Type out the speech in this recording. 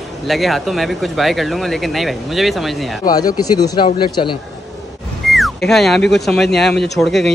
लगे हाथों मैं भी कुछ बाय कर लूँगा, लेकिन नहीं भाई मुझे भी समझ नहीं आया। तो आ जाओ किसी दूसरे आउटलेट चलें। देखा यहाँ भी कुछ समझ नहीं आया, मुझे छोड़ के गई।